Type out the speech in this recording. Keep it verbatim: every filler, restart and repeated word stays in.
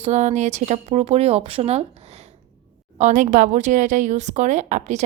নিয়েছি, এটা পুরোপুরি অপশনাল। অনেক বাবুর্চিরা এটা ইউজ করে, আপনি।